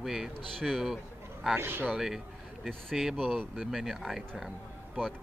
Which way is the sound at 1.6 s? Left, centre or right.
Right.